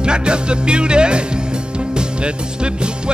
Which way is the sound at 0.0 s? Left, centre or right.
Right.